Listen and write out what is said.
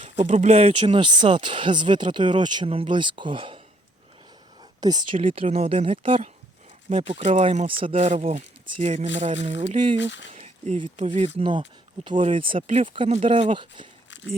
Обробляючи наш сад з витратою розчином близько 1000 літрів на 1 гектар, ми покриваємо все дерево цією мінеральною олією і відповідно утворюється плівка на деревах.